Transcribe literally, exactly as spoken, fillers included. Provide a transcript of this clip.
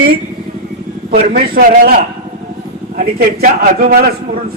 परमेश्वराला आणि त्यांच्या आजोबाला स्मरून.